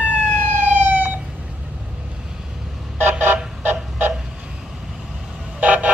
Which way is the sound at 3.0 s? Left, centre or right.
Right.